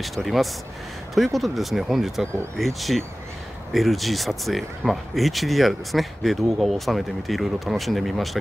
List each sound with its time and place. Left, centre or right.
0.0 s speech: centre